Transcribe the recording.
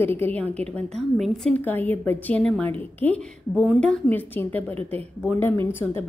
ಗರಿ ಗರಿ ಆಗಿರುವಂತಹ ಮೆಣಸಿನಕಾಯಿಯ ಬಜ್ಜಿಯನ್ನು ಮಾಡಲಿಕ್ಕೆ ಬೋಂಡಾ ಮಿರ್ಚಿ ಅಂತ ಬರುತ್ತೆ, ಬೋಂಡಾ ಮೆಣಸು ಅಂತ.